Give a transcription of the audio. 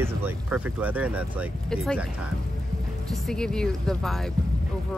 Of like perfect weather, and that's like the exact time. Just to give you the vibe overall.